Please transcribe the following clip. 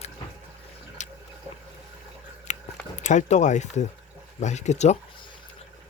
찰떡 아이스 맛있겠죠?